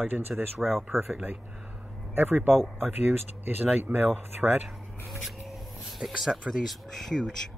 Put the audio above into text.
Into this rail perfectly. Every bolt I've used is an 8mm thread, except for these huge